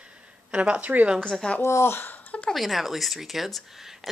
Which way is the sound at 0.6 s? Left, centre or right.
Right.